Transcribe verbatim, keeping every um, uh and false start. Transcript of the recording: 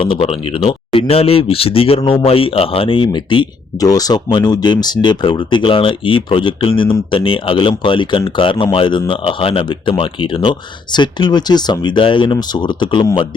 തുറന്നു പറഞ്ഞിരുന്നു. പിന്നാലെ വിശദീകരണവുമായി അഹാനയും എത്തി. ജോസഫ് മനു ജെയിംസിന്റെ പ്രവൃത്തികളാണ് ഈ പ്രൊജക്ടിൽ നിന്നും തന്നെ അകലം പാലിക്കാൻ കാരണമായതെന്ന് അഹാന വ്യക്തമാക്കിയിരുന്നു. സെറ്റിൽ വച്ച് സംവിധായകനും സുഹൃത്തുക്കളും.